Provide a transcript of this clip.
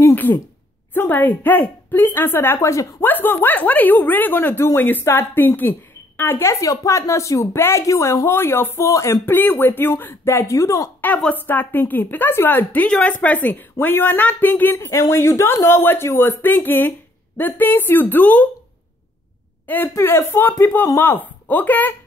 Thinking? Somebody, hey, please answer that question. What are you really going to do when you start thinking? I guess your partner should beg you and hold your phone and plead with you that you don't ever start thinking, because you are a dangerous person. When you are not thinking and when you don't know what you was thinking, the things you do, in four people mouth, okay?